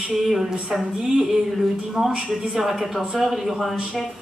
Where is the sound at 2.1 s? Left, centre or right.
Right.